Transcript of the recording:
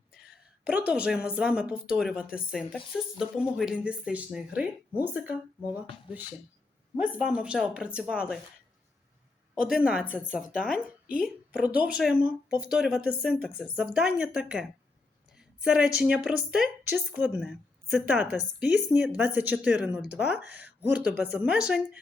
Продовжуємо з вами повторювати синтаксис з допомогою лінгвістичної гри "Музика, мова душі". Ми з вами вже опрацювали 11 завдань і продовжуємо повторювати синтаксис. Завдання таке. Це речення просте чи складне? Цитата з пісні 2402 гурту "Без обмежень".